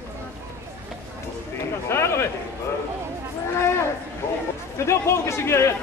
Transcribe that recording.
Cansado, velho? Cadê o povo que seguia ele?